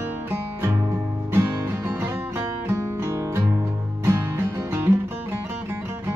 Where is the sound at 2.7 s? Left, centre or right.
Right.